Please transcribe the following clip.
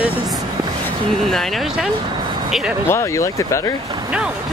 9 out of 10? 8 out of 10. Wow, you liked it better? No.